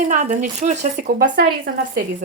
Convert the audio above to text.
Не треба нічого, зараз і ковбаса різана, все різана.